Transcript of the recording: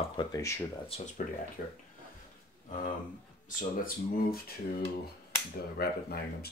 What they shoot at, so it's pretty accurate. So let's move to the Rapid Magnums.